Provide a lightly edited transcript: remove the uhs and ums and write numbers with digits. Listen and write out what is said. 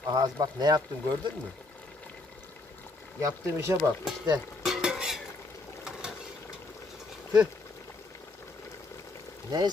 Aha bak ne yaptım gördün mü? Yaptığım işe bak işte. Tüh. Neyse.